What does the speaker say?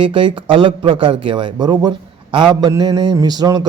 એ કંઈક અલગ પ્રકાર કહેવાય, બરાબર? આ બંનેને મિશ્રણ.